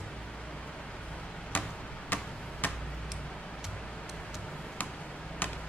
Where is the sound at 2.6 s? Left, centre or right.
Left.